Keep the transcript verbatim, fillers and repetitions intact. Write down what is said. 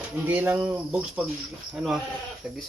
Hindi lang bugs pag ano ah, tag.